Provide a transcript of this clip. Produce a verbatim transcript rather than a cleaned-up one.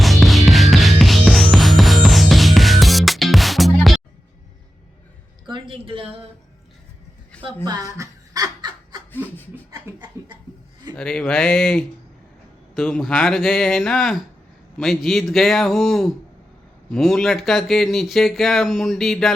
कोण जिंकलं? पप्पा. अरे भाई, तुम हार गए है ना, मैं जीत गया हूँ. मुंह लटका के नीचे क्या मुंडी डाल.